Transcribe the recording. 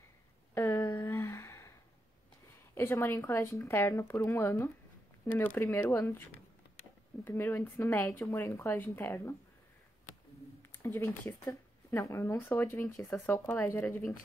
Eu já morei em colégio interno por um ano. No meu primeiro ano de ensino médio, eu morei no colégio interno. Adventista. Não, eu não sou adventista, só o colégio era adventista.